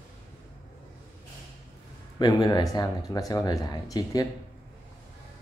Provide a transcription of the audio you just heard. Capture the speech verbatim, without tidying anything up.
Bên nguyên này sang thì chúng ta sẽ có lời giải chi tiết.